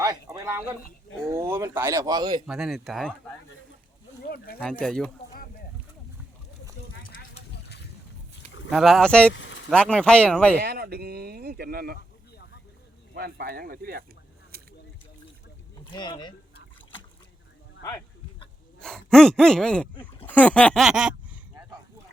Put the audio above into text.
ไป เอาไปลามกัน โอ้ย มันตายแล้วพ่อเอ้ย มาท่านได้ตาย หายใจอยู่ นั่นล่ะ เอาใส่รักไม้ไผ่นั่นไว้ แน่เนาะ ดึงจนนั่นเนาะ ว่ามันปลาหยังเหรอที่เรียก แห้งเลย ไป เฮ้ย เฮ้ย เฮ้ย